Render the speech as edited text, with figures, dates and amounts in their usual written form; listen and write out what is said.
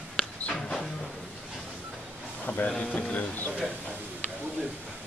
How bad do you think it is?